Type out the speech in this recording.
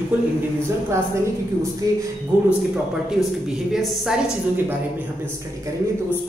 बिल्कुल individual class लेंगे, क्योंकि उसके गुण, उसकी प्रॉपर्टी, उसके बिहेवियर, सारी चीज़ों के बारे में हम स्टडी करेंगे। तो उस